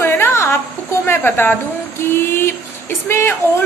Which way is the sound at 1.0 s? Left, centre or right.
Left.